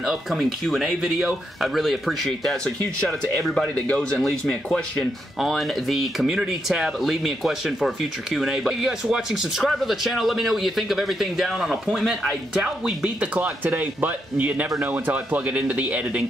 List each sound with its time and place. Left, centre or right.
0.0 s speech: centre
5.4 s speech: centre